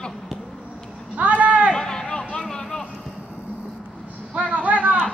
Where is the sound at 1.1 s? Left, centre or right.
Right.